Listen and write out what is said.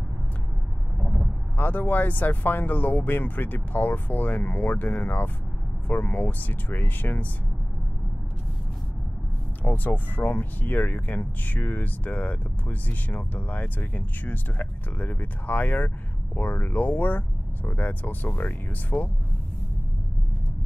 Otherwise, I find the low beam pretty powerful and more than enough for most situations. Also, from here you can choose the position of the light, so you can choose to have it a little bit higher or lower, so that's also very useful.